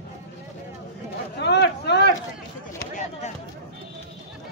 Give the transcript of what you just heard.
60 60।